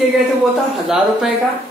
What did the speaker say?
गए थे वो था 1000 रुपए का।